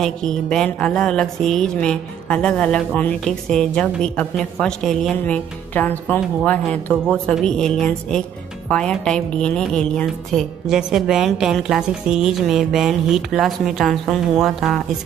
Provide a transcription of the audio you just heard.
है कि बैन अलग अलग सीरीज में अलग अलग ओमनिट्रिक्स से जब भी अपने फर्स्ट एलियन में ट्रांसफॉर्म हुआ है तो वो सभी एलियंस एक fire type DNA aliens थे। जैसे Ben 10 classic series में ban heat blast में ट्रांसफॉर्म हुआ था।